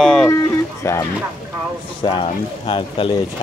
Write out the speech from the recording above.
สาม translation.